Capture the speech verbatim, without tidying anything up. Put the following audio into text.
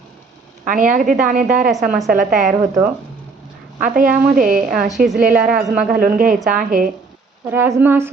आणि अगदी दाणेदार असा मसाला तयार होतो. आता यामध्ये शिजलेला राजमा घालून घ्यायचा आहे. राजमा.